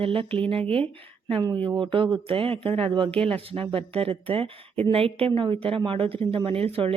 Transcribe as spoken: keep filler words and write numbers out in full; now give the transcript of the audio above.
ಎಲ್ಲ ಕ್ಲೀನಾಗಿ ನಮಗೆ ಹೊರ್ಟೋಗುತ್ತೆ. ಯಾಕಂದರೆ ಅದು ಹೊಗೆ ಎಲ್ಲ ಚೆನ್ನಾಗಿ ಬರ್ತಾ ಇರುತ್ತೆ. ಇದು ನೈಟ್ ಟೈಮ್ ನಾವು ಈ ಥರ ಮಾಡೋದ್ರಿಂದ ಮನೇಲಿ ಸೊಳ್ಳೆ.